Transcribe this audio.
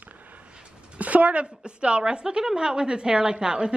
Sort of stall rest. Look at him out with his hair like that, with